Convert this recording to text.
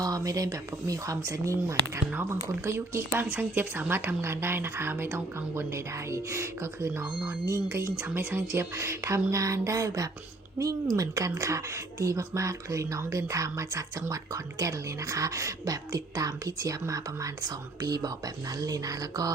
ไม่ได้แบบมีความจะนิ่งเหมือนกันเนาะบางคนก็ยุกยิกบ้างช่างเจี๊ยบสามารถทำงานได้นะคะ ไม่ต้องกังวลใด ๆ ก็คือน้องนอนนิ่งก็ยิ่งทำให้ช่างเจี๊ยบทำงานได้แบบนิ่งเหมือนกันค่ะ ดีมากๆเลยน้องเดินทางมาจากจังหวัดขอนแก่นเลยนะคะ แบบติดตามพี่เจี๊ยบมาประมาณ 2 ปีบอกแบบนั้นเลยนะ แล้วก็